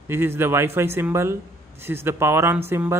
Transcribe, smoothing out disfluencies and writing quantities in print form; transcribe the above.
This is the Wi-Fi symbol. This is the power on symbol.